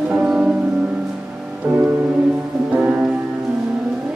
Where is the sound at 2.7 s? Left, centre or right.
Centre.